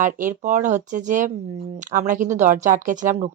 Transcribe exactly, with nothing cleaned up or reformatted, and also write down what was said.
আর এরপর হচ্ছে যে আমরা কিন্তু দরজা আটকেছিলাম।